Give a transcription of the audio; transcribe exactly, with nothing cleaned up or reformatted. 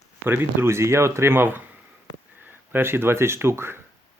Привіт, друзі! Я отримав перші двадцять штук.